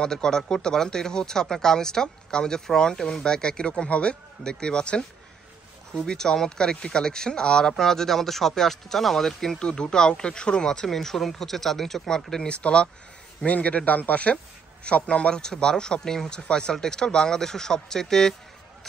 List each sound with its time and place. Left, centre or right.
0.0 s speech: centre
9.6 s speech: centre
10.9 s speech: centre
12.4 s a man's voice: left